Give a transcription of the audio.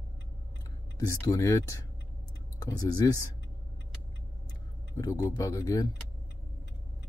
This is 28. Cancel this. Let me go back again.